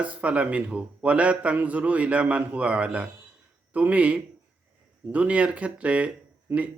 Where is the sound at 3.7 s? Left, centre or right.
Right.